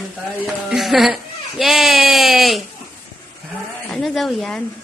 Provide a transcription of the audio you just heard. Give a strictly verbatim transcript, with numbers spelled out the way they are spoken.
Tayo. Yay! Ano daw yan?